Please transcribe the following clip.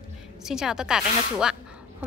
Xin chào tất cả các anh các chú ạ. Hôm